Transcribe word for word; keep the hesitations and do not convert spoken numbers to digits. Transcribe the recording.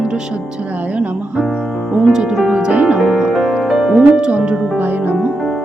চন্দ্রসজ্জরায় নমঃ। ওং চতুর্ভুজায় নমঃ। ওং চন্দ্ররূপায় নমঃ।